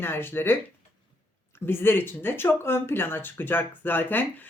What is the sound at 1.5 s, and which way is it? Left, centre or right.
Speech, left.